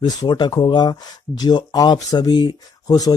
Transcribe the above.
विस्फोटक होगा, जो आप सभी खुश हो।